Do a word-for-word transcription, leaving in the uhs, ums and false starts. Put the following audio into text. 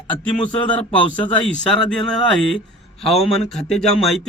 अतिमुसळधार पावसाचा इशारा देणार आहे. हवामान खात्याच्या माहिती.